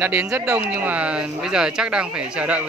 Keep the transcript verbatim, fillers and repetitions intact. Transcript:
Đã đến rất đông nhưng mà bây giờ chắc đang phải chờ đợi.